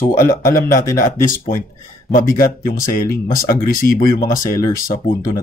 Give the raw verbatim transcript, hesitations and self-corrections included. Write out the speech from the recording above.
So al- alam natin na at this point, mabigat yung selling. Mas agresibo yung mga sellers sa punto na.